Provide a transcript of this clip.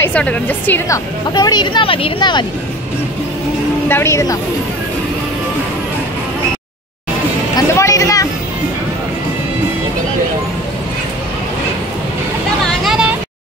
പൈസ കൊടുക്കണം. ജസ്റ്റ് ഇരുന്നോ മക്കൾ, ഇവിടെ ഇരുന്നാ മതി, ഇരുന്നാ മതി. ഇതവിടെ ഇരുന്നോ നന്ദുമോളെ, ഇരുന്നാ.